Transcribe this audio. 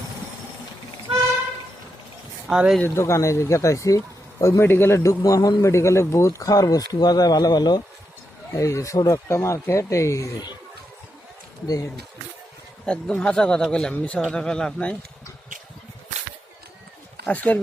আর এই যে দোকানে এই যে গেতাইছি, ওই মেডিকেলে ঢুকবো এখন। মেডিকেলে বহুত খাওয়ার বস্তু পাওয়া যায় ভালো ভালো। এই যে ছোট একটা মার্কেট, এই যে দেখেন, একদম হাসা কথা কইলাম, মিশা কথা কইলাম নাই। আজকের।